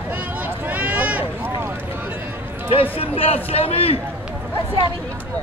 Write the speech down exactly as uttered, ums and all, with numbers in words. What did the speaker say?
Okay, sit him down, Sammy. Come on, Sammy.